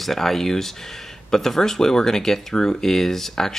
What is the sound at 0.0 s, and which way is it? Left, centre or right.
Speech, centre.